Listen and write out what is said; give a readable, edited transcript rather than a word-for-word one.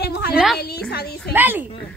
A la Melissa, dice. Meli.